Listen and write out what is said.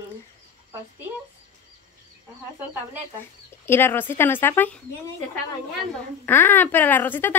Pastillas. Ajá, son tabletas. ¿Y la Rosita no está, pues? Se está bañando. Ah, pero la Rosita